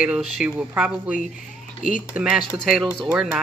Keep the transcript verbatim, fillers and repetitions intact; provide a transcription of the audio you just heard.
She will probably eat the mashed potatoes or not.